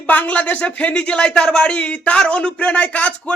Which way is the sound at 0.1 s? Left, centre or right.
Left.